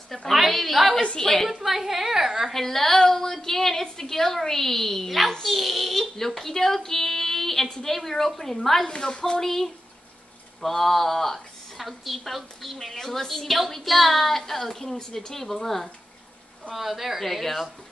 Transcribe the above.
I was playing with my hair. Hello again, it's the Guillories. Loki! Loki dokie. And today we are opening My Little Pony box. Pokey pokey, my So let's see what we got. Uh-oh, can't even see the table, huh? There it is. There you go.